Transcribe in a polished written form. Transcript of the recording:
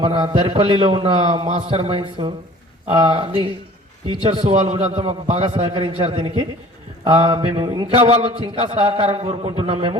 మన దరిపల్లిలో ఉన్న master minds అన్ని టీచర్స్ వాళ్ళు కూడా అంతా మాకు బాగా సహకరించారు దీనికి. మేము ఇంకా వాళ్ళ నుంచి ఇంకా సహకారం కోరుకుంటున్నాం మేము.